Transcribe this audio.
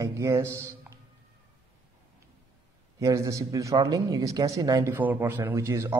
I guess here is the CPU throttling. You guys can see 94%, which is